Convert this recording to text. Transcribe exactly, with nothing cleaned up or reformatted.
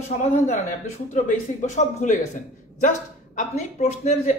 সমাধান জানা নেই, আপনি সূত্র বেসিক বা সব ভুলে গেছেন, জাস্ট আপনি প্রশ্নের যে।